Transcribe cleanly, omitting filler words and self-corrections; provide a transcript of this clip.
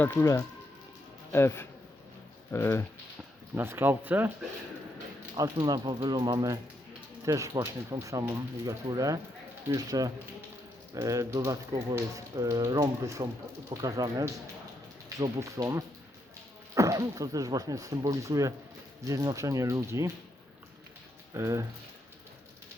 Ligaturę F na skałce, a tu na Wawelu mamy też właśnie tą samą ligaturę. Tu jeszcze dodatkowo jest, rąby są pokazane z obu stron. To też właśnie symbolizuje zjednoczenie ludzi.